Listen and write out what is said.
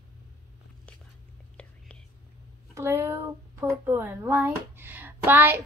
Blue, purple, and white. Fight.